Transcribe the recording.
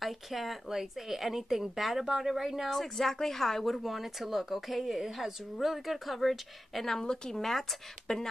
I can't like say anything bad about it right now. It's exactly how I would want it to look, okay? It has really good coverage and I'm looking matte, but not.